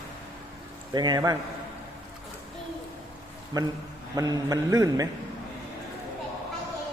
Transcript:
เป็นไงบ้าง มันลื่นไหม